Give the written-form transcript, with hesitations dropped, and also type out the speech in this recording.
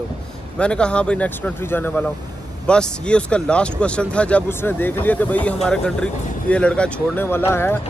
मैंने कहा हाँ भाई नेक्स्ट कंट्री जाने वाला हूँ। बस ये उसका लास्ट क्वेश्चन था। जब उसने देख लिया कि भाई हमारा कंट्री ये लड़का छोड़ने वाला है।